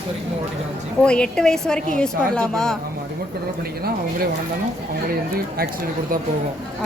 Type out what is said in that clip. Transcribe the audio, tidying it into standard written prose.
வரைக்கும் ஓட்டிக்கலாம். ஓ, 8 வயசு வரைக்கும் யூஸ் பண்ணலாமா? ஆமாம், ரிமோட் கண்ட்ரோல் பண்ணிக்கலாம். அவங்களே வளர்ந்தாலும் அவங்களே வந்து ஆக்சிடென்ட் கொடுத்தா போகும்.